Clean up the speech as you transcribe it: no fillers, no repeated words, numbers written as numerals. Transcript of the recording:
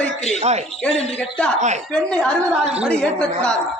வைக்கிறேன். ஏன் என்று கேட்டால் பெண்ணை 60,000 படி ஏற்றக்கூடாது.